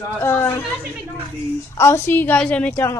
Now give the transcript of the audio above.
I'll see you guys at McDonald's.